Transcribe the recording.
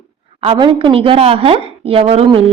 அவனுக்கு நிகராக எவரும் இல்லை.